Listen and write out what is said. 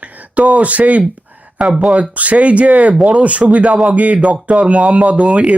তো সেই যে বড় সুবিধাভোগী ডক্টর মোহাম্মদ।